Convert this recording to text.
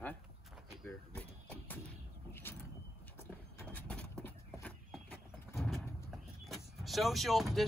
Huh? Right there. Social.